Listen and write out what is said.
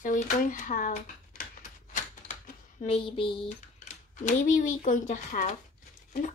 So we're going to have maybe we're going to have an